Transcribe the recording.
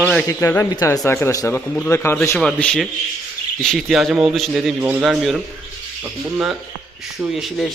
Erkeklerden bir tanesi arkadaşlar. Bakın burada da kardeşi var, dişi. Dişi ihtiyacım olduğu için dediğim gibi onu vermiyorum. Bakın bununla şu yeşil.